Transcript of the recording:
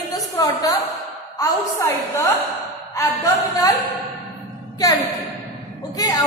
In the scrotum outside the abdominal cavity. Okay.